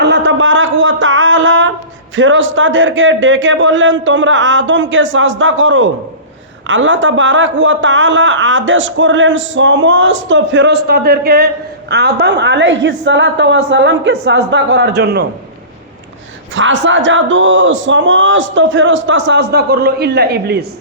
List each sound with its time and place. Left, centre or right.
0.0 s a sound: right
2.1 s a man's voice: right
16.6 s a man's voice: right